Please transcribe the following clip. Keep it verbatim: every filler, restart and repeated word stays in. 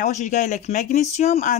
أول شيء قايل لك magnesium.